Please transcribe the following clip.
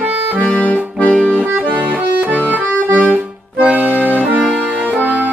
(no speech)